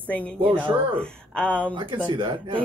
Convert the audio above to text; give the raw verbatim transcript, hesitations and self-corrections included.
Singing. Well, you know. Sure. Um, I can see that. Yeah.